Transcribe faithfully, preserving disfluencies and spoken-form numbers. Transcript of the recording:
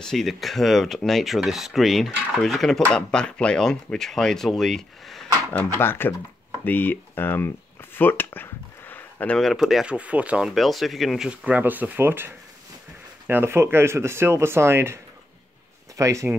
See the curved nature of this screen. So we're just gonna put that back plate on, which hides all the um, back of the um, foot. And then we're gonna put the actual foot on, Bill, so if you can just grab us the foot. Now the foot goes with the silver side facing